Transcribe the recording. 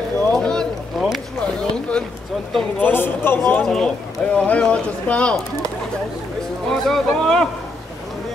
哦，专动哦，动哦，还有98号。